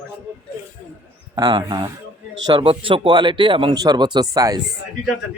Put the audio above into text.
হ্যাঁ হ্যাঁ, সর্বোচ্চ কোয়ালিটি এবং সর্বোচ্চ সাইজ।